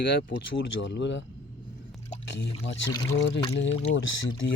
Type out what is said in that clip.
জায়গায় প্রচুর জল, বুঝলা? কি মাছ ধরিলে বড়শি দিয়া।